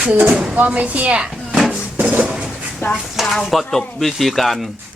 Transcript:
คือก็ไม่เชื่อ ก็จบวิธีการ